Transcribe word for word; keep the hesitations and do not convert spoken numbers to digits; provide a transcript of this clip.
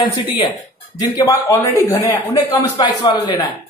Density है, जिनके बाल ऑलरेडी घने हैं, उन्हें कम स्पाइक्स वाला लेना है।